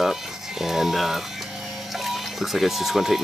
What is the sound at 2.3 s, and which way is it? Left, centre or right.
Speech, centre.